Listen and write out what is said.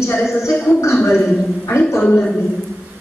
बिचारे ससे खूप घाबरले आणि पळू लागले.